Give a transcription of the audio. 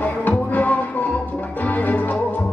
Un loco.